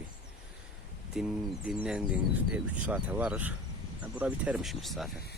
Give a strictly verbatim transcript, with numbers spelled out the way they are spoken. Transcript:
Din, dinlendiğinizde üç saate varır. Ha, bura bitermişmiş zaten.